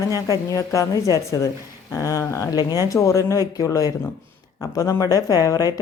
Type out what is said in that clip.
ഞാൻ കഞ്ഞി വെക്കാമെന്ന് വിചാരിച്ചത്. അല്ലെങ്കിൽ ഞാൻ ചോറ് തന്നെ വെക്കുള്ളായിരുന്നു. അപ്പോൾ നമ്മുടെ ഫേവറേറ്റ്.